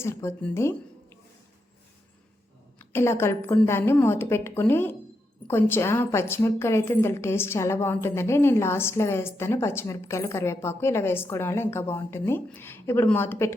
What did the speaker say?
సరిపోతుంది. ఇలా కలుపుకున్న దాన్ని మూత పెట్టుకుని కొంచెం పచ్చిమిరపకాయలు అయితే ఇందులో టేస్ట్ చాలా బాగుంటుందండి. నేను లాస్ట్లో వేస్తాను పచ్చిమిరపకాయలు, కరివేపాకు. ఇలా వేసుకోవడం వల్ల ఇంకా బాగుంటుంది. ఇప్పుడు మూత.